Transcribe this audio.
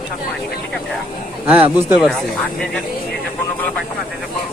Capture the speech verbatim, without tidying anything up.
করে দিবে, ঠিক আছে? হ্যাঁ, বুঝতে পারছি। আর যে যে যে যে পণ্যগুলো পাইছেন না, যে যে।